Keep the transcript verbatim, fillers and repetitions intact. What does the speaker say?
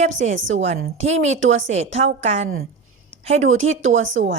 ยบเศษส่วนที่มีตัวเศษเท่ากัน ให้ดูที่ตัวส่วน